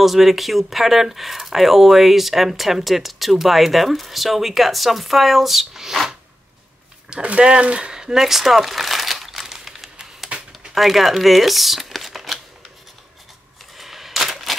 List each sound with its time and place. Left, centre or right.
0.0 s speech: centre
7.1 s speech: right
7.9 s speech: centre
9.5 s typewriter: centre
10.3 s a sound: right
10.7 s speech: centre
13.7 s a sound: centre